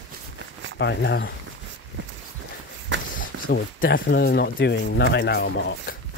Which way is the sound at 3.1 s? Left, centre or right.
Left.